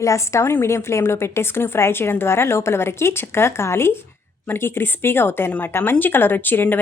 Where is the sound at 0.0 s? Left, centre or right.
Left.